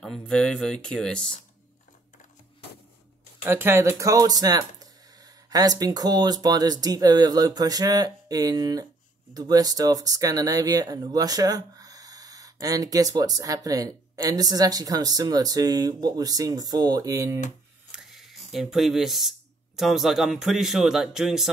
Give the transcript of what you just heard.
I'm very, very curious. Okay, the Coldsnap has been caused by this deep area of low pressure in the west of Scandinavia and Russia. And guess what's happening? And this is actually kind of similar to what we've seen before in previous times. Like, I'm pretty sure, like, during